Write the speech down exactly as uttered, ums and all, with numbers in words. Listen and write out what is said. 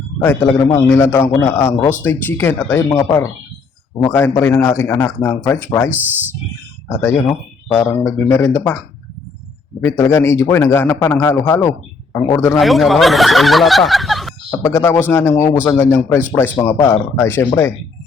Ay, talaga namang nilantakan ko na ang roasted chicken at ayun mga par, kumakain pa rin ang aking anak ng french fries. At ayun oh, parang nagmemerenda pa. Lupit talaga ni E J Boy, naghahanap pa ng halo-halo. Ang order namin ng halo-halo kasi ay wala pa. At pagkatapos nga nang maubos ang kanyang french fries mga par, ay syempre,